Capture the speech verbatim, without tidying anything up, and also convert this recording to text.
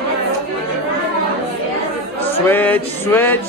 Switch, switch.